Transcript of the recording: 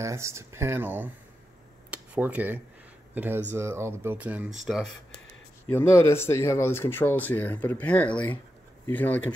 Panel 4K that has all the built-in stuff. You'll notice that you have all these controls here, but apparently you can only